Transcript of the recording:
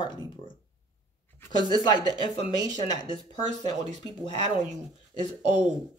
Libra. Because it's like the information that this person or these people had on you is old.